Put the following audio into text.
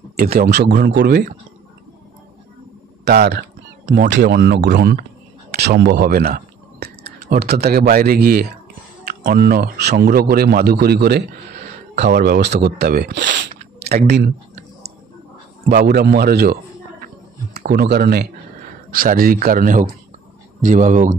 এতে অংশগ্রহণ করবে তার মঠে অন্ন গ্রহণ সম্ভব হবে না, অর্থাৎ তাকে বাইরে গিয়ে অন্ন সংগ্রহ করে মাধুকরী করে খাওয়ার ব্যবস্থা করতে হবে। একদিন বাবুরাম মহারাজও কোনো কারণে, শারীরিক কারণে হোক যেভাবে হোক।